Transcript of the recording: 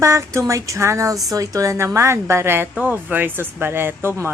Back to my channel. So ito na naman, Barretto versus Barretto.